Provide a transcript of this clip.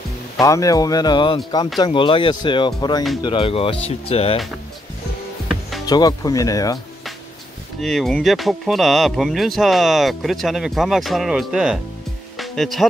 밤에 오면은 깜짝 놀라겠어요. 호랑이인 줄 알고. 실제 조각품이네요. 이 운계폭포나 범륜사 그렇지 않으면 감악산을 올 때 차를